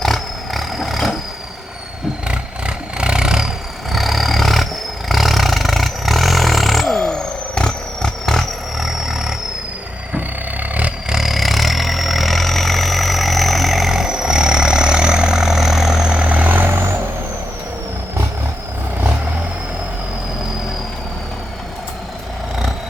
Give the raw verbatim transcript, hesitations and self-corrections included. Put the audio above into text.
(no speech)